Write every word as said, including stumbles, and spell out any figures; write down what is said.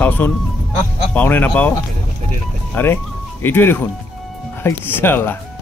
চাওচোন পাওঁ নে নাপাওঁ। আৰে, এইটোৱে দেখোন। চালা।